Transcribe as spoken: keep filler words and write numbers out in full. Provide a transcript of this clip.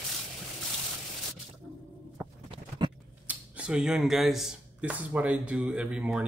So yun guys, this is what I do every morning.